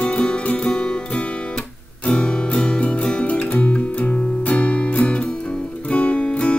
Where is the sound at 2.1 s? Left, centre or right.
Centre.